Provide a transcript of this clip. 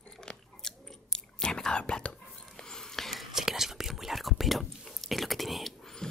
Ya me cago el plato. Sé que no ha sido un vídeo muy largo, pero es lo que tiene.